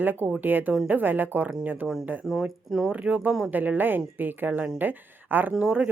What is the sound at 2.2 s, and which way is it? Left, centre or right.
Speech, centre.